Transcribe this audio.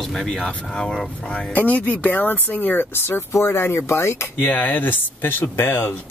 Maybe half hour of ride. And you'd be balancing your surfboard on your bike? Yeah, I had a special belt.